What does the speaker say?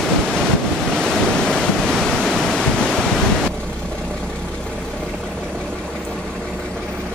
(no speech)